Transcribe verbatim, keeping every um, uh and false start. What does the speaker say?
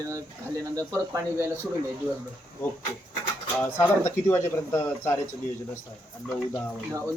खाल्ल्यानंतर परत पाणी प्यायला सोडून द्यायचं दिवसभर. ओके. अं, साधारणतः किती वाजेपर्यंत चाऱ्याचं नियोजन असतं? नऊ दहा वाजे?